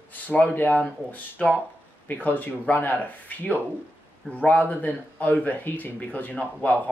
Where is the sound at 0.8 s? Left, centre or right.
Left.